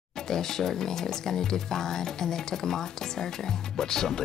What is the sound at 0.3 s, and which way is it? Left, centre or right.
Speech, centre.